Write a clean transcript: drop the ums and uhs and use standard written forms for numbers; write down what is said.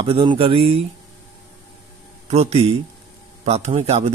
আবেদনকারী প্রতি প্রাথমিক আবেদন।